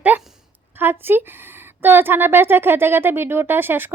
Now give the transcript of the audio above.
খাচ্ছি। তো ছানার পায়েসটা খেতে খেতে ভিডিওটা শেষ।